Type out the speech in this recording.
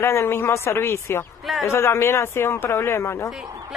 En el mismo servicio. Claro. Eso también ha sido un problema, ¿no? Sí.